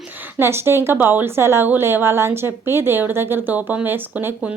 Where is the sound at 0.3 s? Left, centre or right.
Right.